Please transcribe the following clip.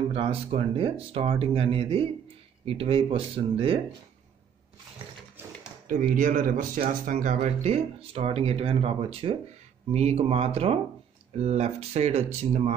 రాసుకోండి. స్టార్టింగ్ అనేది ఇటువైపు వస్తుంది. అంటే వీడియోలో రివర్స్ చేస్తాం కాబట్టి స్టార్టింగ్ ఎటువైనా రావచ్చు. మీకు మాత్రం లెఫ్ట్ సైడ్ వచ్చింది.